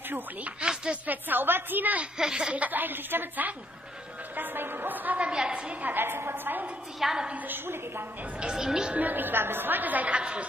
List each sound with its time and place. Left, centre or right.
0.1 s a woman's voice: right
1.0 s a woman's voice: right
2.1 s speech: centre
2.5 s a woman's voice: right
4.4 s a sound: right
5.3 s a woman's voice: centre; by 6.6 s right
7.0 s speech: centre
7.2 s a woman's voice: right
8.4 s speech: centre
8.9 s a woman's voice: right